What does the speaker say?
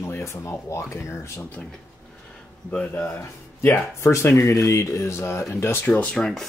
If I'm out walking or something. But yeah, first thing you're going to need is industrial strength.